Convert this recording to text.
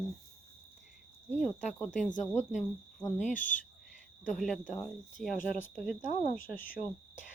І отак один за одним вони ж доглядають. Я вже розповідала, вже, що.